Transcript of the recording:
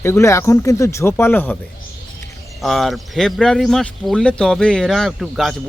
এগুলো এখন কিন্তু ঝোপালো হবে, আর ফেব্রুয়ারি মাস পড়লে তবে এরা একটু গাছ।